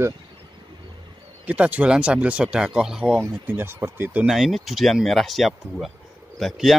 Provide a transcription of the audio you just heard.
Kita jualan sambil sodakoh lah wong, intinya seperti itu. Nah, ini durian merah siap buah. Bagi